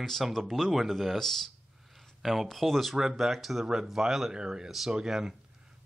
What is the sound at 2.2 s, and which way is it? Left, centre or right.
Speech, centre.